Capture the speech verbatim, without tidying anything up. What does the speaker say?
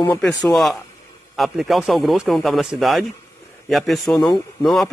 Uma pessoa aplicar o sal grosso, que eu não estava na cidade, e a pessoa não, não